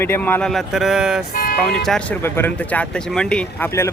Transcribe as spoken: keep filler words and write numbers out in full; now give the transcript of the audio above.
Medium मालाला तर पावणे चारशे रुपयेपर्यंतची आत्ताची मंडी आपल्याला.